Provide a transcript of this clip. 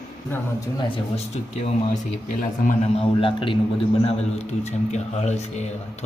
જૂનામાં જૂના જે વસ્તુ કહેવામાં આવે છે કે પહેલાં જમાનામાં આવું લાકડીનું બધું બનાવેલું હતું, જેમ કે હળ છે.